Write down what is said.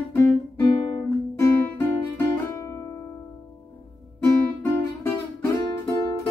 (no speech)